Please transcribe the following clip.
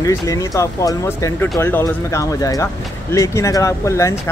Sandwich लेनी है तो आपको ऑलमोस्ट $10 to $12 में काम हो जाएगा। लेकिन अगर आपको लंच